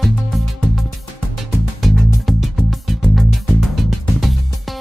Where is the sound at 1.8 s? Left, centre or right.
Centre.